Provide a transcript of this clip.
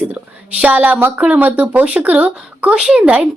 ಶಾಲಾ ಮಕ್ಕಳು ಮತ್ತು ಪೋಷಕರು ಖುಷಿಯಿಂದ.